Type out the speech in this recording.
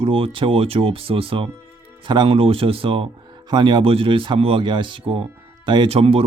채워 주옵소서. 사랑으로 오셔서 하나님 아버지를 사모하게 하시고 나의 전부로.